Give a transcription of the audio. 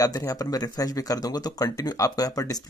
आप देख रहे हैं यहाँ पर मैं रिफ्रेश भी कर दूंगा तो कंटिन्यू आपको यहाँ पर डिस्प्ले।